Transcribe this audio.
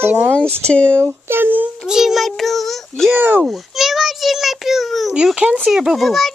Belongs to See my boo-boo. You. Me want see my boo-boo. You can see your boo-boo.